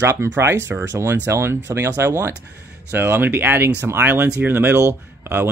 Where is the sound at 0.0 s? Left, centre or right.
Right.